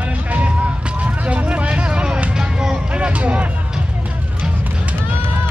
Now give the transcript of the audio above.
Calleja se ocupa eso del flanco derecho.